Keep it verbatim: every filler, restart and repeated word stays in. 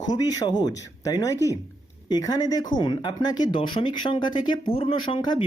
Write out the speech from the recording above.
খুবই সহজ, তাই নয় কি? এখানে দেখুন, আপনাকে দশমিক সংখ্যা থেকে পূর্ণ সংখ্যা।